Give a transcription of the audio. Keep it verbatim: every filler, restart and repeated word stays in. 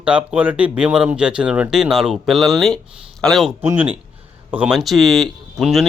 Top quality Bhimavaram జాతి చెందినటువంటి నాలుగు పిల్లల్ని, అలాగే ఒక పుంజుని, ఒక మంచి పుంజుని.